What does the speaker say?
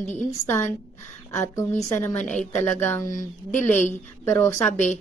Instant at kung minsan naman ay talagang delay, pero sabi.